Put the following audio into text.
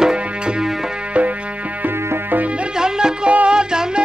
निर्धन को धन।